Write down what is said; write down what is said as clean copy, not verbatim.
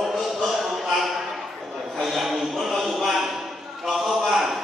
เลอะเทอะทำตังโอ้โหใครอยากอยู่เมื่อเราอยู่บ้าน เราเข้าบ้าน